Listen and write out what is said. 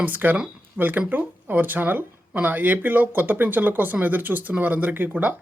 నమస్కారం, welcome to our channel. మన ఏపీలో కొత్త పింఛన్ల కోసం ఎదురు చూస్తున్న వారందరికీ కూడా.